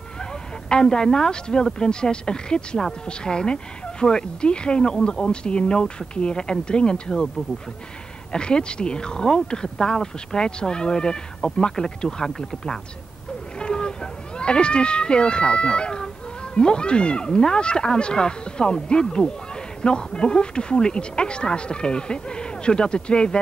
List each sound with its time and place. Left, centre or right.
0.2 s speech: centre
8.3 s speech: left
13.6 s a sound: left
14.4 s speech: left